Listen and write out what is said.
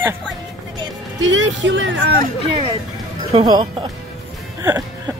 They did a human pyramid. Cool.